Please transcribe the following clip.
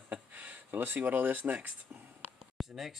So let's see what I list next. The next